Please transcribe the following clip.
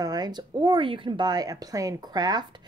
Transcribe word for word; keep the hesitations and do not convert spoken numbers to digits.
Or you can buy a plain craft.